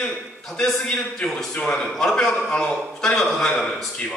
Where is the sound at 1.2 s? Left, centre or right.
Centre.